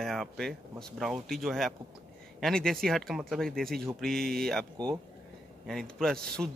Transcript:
यहाँ पे बस ब्राउटी जो है आपको, यानी देसी हट का मतलब है कि देसी झोपड़ी आपको, यानी पूरा शुद्ध।